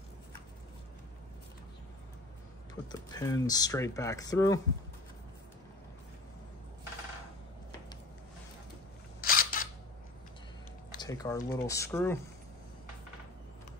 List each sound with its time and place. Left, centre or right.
2.7 s speech: centre
9.2 s single-lens reflex camera: left
11.0 s speech: centre